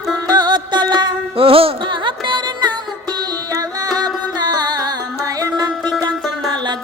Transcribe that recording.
ফুলতলা। ওহো। বাপের নামটি আলা বুলা, মায়ের নামটি কাঞ্চনমালা।